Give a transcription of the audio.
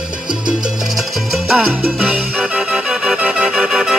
Ah.